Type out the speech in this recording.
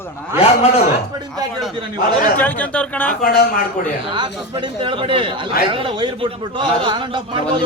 ಯಾರು ಮಾಡೋದು? ಹಾಕ್ಬೇಡಿ ಅಂತ ಯಾಕೆ ಹೇಳ್ತೀರಾ ನೀವು? ಕೇಳ್ಕೊಂತವ್ರ ಕಣ. ಹಾಕೊಂಡಾಗ ಮಾಡ್ಕೊಡಿ ಅಣ್ಣ. ಹಾಕಿಸ್ಬೇಡಿ ಅಂತ ಹೇಳ್ಬೇಡಿ. ಅಲ್ಲಿ ಕೆಳಗಡೆ ವೈರ್ ಬಿಟ್ಬಿಟ್ಟು ಅವ್ರು on and of ಮಾಡ್ಬೋದು.